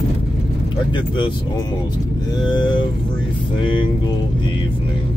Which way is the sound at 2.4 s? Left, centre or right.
Centre.